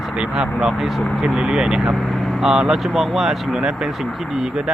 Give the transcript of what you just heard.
ศักยภาพของเราให้สูงขึ้นเรื่อยๆนะครับเราจะมองว่าสิ่งเหล่านั้นเป็นสิ่งที่ดีก็ได้